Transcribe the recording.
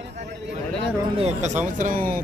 రెండు ఒక్క సంవత్సరం.